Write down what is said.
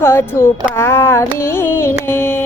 છુપાવીને.